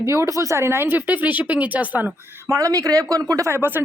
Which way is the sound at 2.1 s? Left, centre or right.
Right.